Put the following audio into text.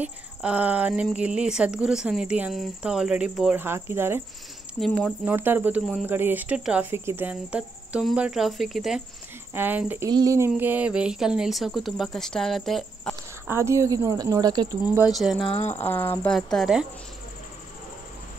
ನಿಮ್ಗೆ ಇಲ್ಲಿ ಸದ್ಗುರು ಸನ್ನಿಧಿ ಅಂತ ಆಲ್ರೆಡಿ ಬೋರ್ಡ್ ಹಾಕಿದ್ದಾರೆ. ನೀವು ನೋಡ್ತಾ ಇರ್ಬೋದು ಮುಂದ್ಗಡೆ ಎಷ್ಟು ಟ್ರಾಫಿಕ್ ಇದೆ ಅಂತ. ತುಂಬ ಟ್ರಾಫಿಕ್ ಇದೆ. ಆ್ಯಂಡ್ ಇಲ್ಲಿ ನಿಮಗೆ ವೆಹಿಕಲ್ ನಿಲ್ಸೋಕ್ಕೂ ತುಂಬ ಕಷ್ಟ ಆಗುತ್ತೆ. ಆದಿಯೋಗಿ ನೋಡೋಕ್ಕೆ ತುಂಬ ಜನ ಬರ್ತಾರೆ.